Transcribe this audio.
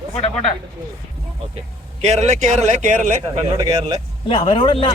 പോട്ടെ പോട്ടെ. ഓക്കെ. കേരള കേരള കേരള ഫ്രണ്ടിലോട്ട് കേരള. അല്ല, അവരോടല്ല.